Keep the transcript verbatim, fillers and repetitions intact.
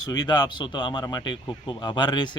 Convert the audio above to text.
સુવિધા આપશો તો અમારા માટે ખૂબ ખૂબ આભાર રહેશે.